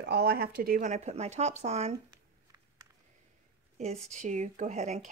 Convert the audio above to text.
All I have to do when I put my tops on is to go ahead and